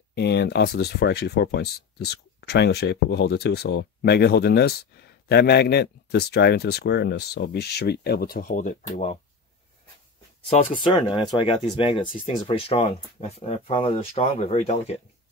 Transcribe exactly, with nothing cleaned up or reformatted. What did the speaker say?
And also there's four, actually four points. This triangle shape will hold it too. So magnet holding this, that magnet, this drive into the square, and this. So we should be able to hold it pretty well. So I was concerned, and that's why I got these magnets. These things are pretty strong. I found that they're strong, but very delicate.